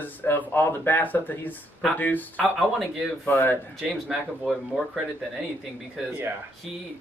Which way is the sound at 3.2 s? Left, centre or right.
Left.